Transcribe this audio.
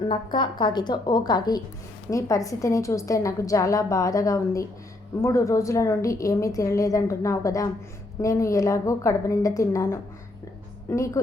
నక్క కాకితో, ఓ కాకి, నీ పరిస్థితిని చూస్తే నాకు చాలా బాధగా ఉంది. 3 రోజుల నుండి ఏమీ తినలేదంటున్నావు కదా. నేను ఎలాగో కడుపు నిండా తిన్నాను. నీకు.